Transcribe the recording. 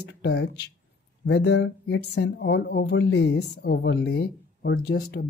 Touch, whether it's an all-over lace overlay or just a